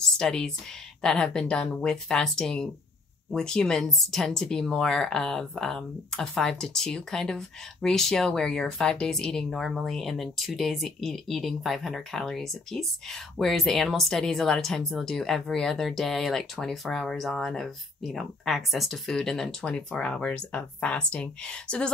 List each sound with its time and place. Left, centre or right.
0.2 s speech: centre
19.6 s speech: centre